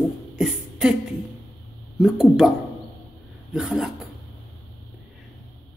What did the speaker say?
אסתטי, מקובע וחלק.